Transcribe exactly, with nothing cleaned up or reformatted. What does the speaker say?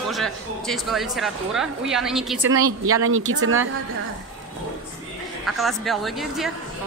Уже здесь была литература у Яны Никитиной. Яна Никитина. Да, да, да. А класс биологии где?